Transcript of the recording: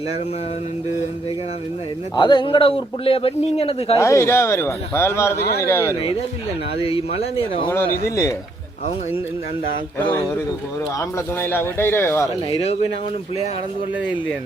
எல்லாரும் நின்று நான் என்ன அது எங்கட ஊர் பிள்ளைய பற்றி நீங்க என்னது? அது இரவு வருவாங்க, பகல் வாரத்துக்கு இரவு வருவாங்க. இரவு இல்லைண்ணா, அது மழை நேரம். உங்களோட ஒரு இது இல்லையே. அவங்க அந்த அக்கா ஒரு ஆம்பளை துணையில விட்டா இரவே வாரம். இரவு போய் நாங்கள் ஒன்றும் பிள்ளையா நடந்து கொள்ளவே இல்லையே.